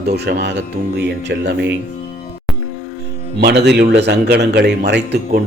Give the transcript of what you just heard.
சந்தோஷமாக தூங்கு என் செல்லமே. மனதில் உள்ள சங்கடங்களை மறைத்து கொண்டு.